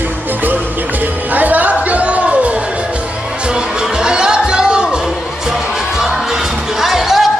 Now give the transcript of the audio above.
I love you. I love you. I love.